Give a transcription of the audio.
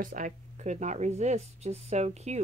I could not resist. Just so cute.